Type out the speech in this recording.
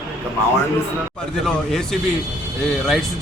ఇంకా మావాడని చూస్తున్నారు. పరిధిలో ఏసీబీ రైట్స్.